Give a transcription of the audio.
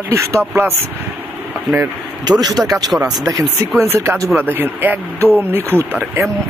সুতা প্লাস আপনার জরি সুতার কাজ করা আছে। দেখেন সিকোয়েন্সের কাজগুলো দেখেন একদম নিখুঁত, আর